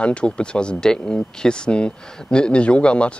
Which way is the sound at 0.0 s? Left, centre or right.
Left.